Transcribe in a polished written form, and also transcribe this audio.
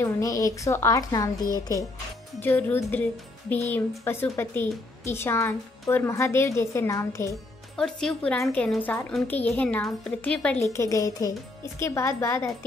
उन्हें 108 नाम दिए थे, जो रुद्र, भीम, पशुपति, ईशान और महादेव जैसे नाम थे। और शिव पुराण के अनुसार उनके यह नाम पृथ्वी पर लिखे गए थे। इसके बाद बात आती।